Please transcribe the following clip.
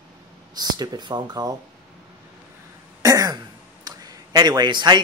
Stupid phone call. Anyways, how you